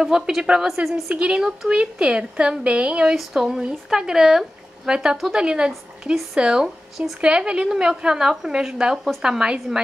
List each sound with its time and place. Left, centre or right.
0.0 s speech: centre
1.1 s speech: centre
3.2 s speech: centre
8.9 s speech: centre
9.2 s speech: centre